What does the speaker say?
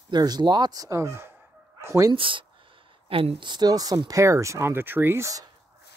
There's lots of quince and still some pears on the trees.